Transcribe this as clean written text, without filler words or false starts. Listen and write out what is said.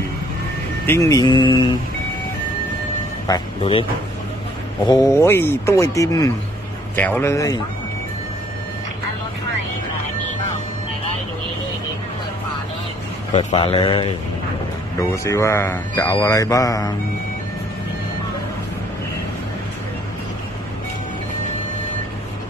ติ้งดิง ไปดูดิ โอ้โห ตู้ไอติมแจ๋วเลย เปิดฝาเลย ดูซิว่าจะเอาอะไรบ้าง